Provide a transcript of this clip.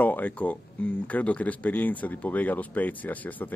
Però ecco, credo che l'esperienza di Pobega allo Spezia sia stata